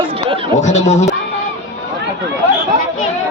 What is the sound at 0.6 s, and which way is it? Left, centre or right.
Speech, left.